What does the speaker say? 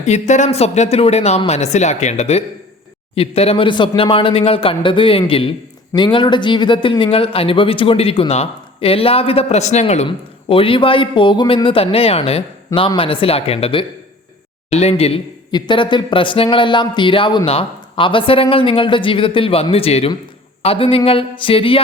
ഇത്തരം സ്വപ്നത്തിലൂടെ നാം മനസ്സിലാക്കേണ്ടത്. ഇത്തരമൊരു സ്വപ്നമാണ് നിങ്ങൾ കണ്ടത് എങ്കിൽ നിങ്ങളുടെ ജീവിതത്തിൽ നിങ്ങൾ അനുഭവിച്ചുകൊണ്ടിരിക്കുന്ന എല്ലാവിധ പ്രശ്നങ്ങളും ഒഴിവായി പോകുമെന്ന് തന്നെയാണ് നാം മനസ്സിലാക്കേണ്ടത്. അല്ലെങ്കിൽ ഇത്തരത്തിൽ പ്രശ്നങ്ങളെല്ലാം തീരാവുന്ന അവസരങ്ങൾ നിങ്ങളുടെ ജീവിതത്തിൽ വന്നു ചേരും. അത് നിങ്ങൾ ശരിയായ